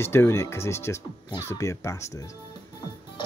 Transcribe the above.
Just doing it because he just wants to be a bastard.